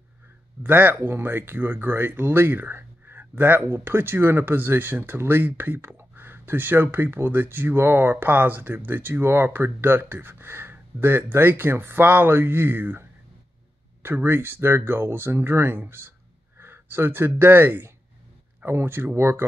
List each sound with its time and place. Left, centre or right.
0.7 s speech: right